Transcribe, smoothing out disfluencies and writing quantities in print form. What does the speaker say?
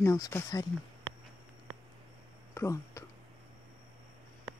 Não, os passarinhos. Pronto.